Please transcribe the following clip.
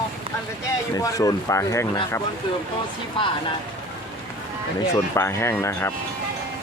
ในโซนปลาแห้งนะครับ ในโซนปลาแห้งนะครับ